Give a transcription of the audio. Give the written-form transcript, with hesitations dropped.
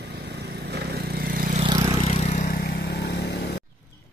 (no speech)